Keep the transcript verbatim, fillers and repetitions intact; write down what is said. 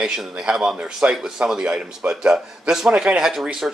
Than they have on their site with some of the items, but uh, this one I kind of had to research.